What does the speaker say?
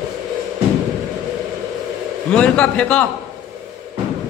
मोड़ि कऽ फेकऽ।